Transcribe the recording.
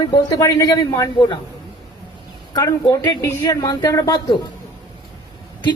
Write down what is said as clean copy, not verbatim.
আমি বলতে পারি না যে আমি মানবো না, কারণ কোর্টের ডিসিশন মানতে আমরা বাধ্য।